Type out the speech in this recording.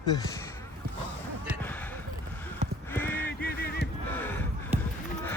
네.